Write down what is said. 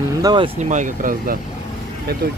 Давай снимай как раз, да. Это.